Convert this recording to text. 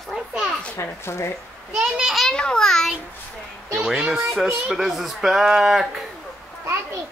What's that? Trying to cover it. Then the animal. Yoenis Cespedes is back. Daddy.